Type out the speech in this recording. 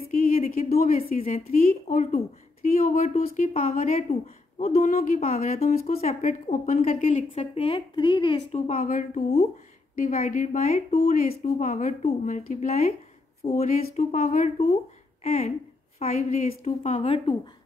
की ये देखिए दो बेसिस हैं, 3 और 2, 3 ओवर 2 उसकी पावर है 2, वो दोनों की पावर है, तो हम इसको सेपरेट ओपन करके लिख सकते हैं 3 raise to power 2 divided by 2 raise to power 2 multiply 4 raise to power 2 and 5 raise to power 2।